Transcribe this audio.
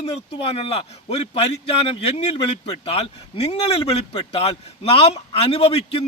നിർത്തുവാനുള്ള ഒരു പരിജ്ഞാനം എന്നിൽ വെളിപ്പെട്ടാൽ, നിങ്ങളിൽ വെളിപ്പെട്ടാൽ, നാം അനുഭവിക്കുന്ന.